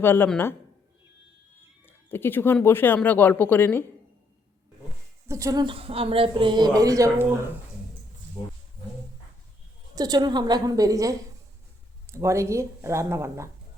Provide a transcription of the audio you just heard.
পারলাম না। তো কিছুক্ষণ বসে আমরা গল্প করে নিই। তো চলুন আমরা বেরিয়ে যাব। তো চলুন আমরা এখন বেরিয়ে যাই, ঘরে গিয়ে রান্না বান্না।